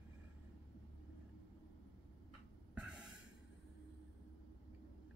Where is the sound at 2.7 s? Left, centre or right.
Centre.